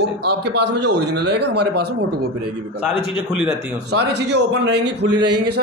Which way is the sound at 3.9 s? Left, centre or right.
Right.